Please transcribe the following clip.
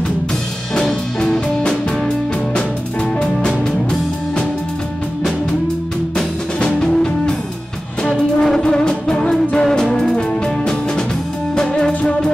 Have you ever wondered where trouble?